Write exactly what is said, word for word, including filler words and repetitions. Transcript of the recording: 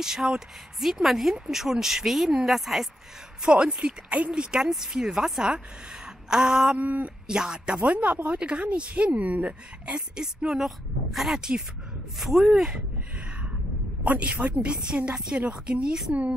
Schaut, sieht man hinten schon Schweden. Das heißt, vor uns liegt eigentlich ganz viel Wasser. Ähm, ja, da wollen wir aber heute gar nicht hin. Es ist nur noch relativ früh und ich wollte ein bisschen das hier noch genießen.